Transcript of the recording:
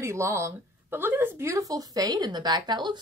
Long. But look at this beautiful fade in the back. That looks